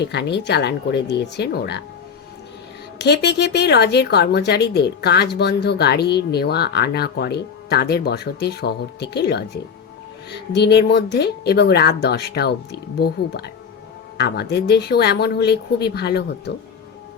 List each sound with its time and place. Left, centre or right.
0.0 s speech: left
3.0 s speech: left